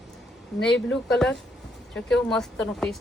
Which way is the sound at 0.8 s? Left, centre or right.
Centre.